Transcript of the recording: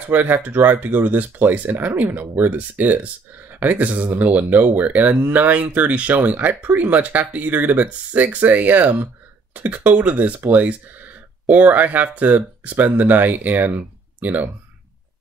That's what I'd have to drive to go to this place, and I don't even know where this is. I think this is in the middle of nowhere. And a 9:30 showing, I pretty much have to either get up at 6 a.m. to go to this place, or I have to spend the night and, you know,